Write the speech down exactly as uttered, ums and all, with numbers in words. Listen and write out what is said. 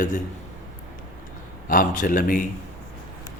ஆம் செல்லமே.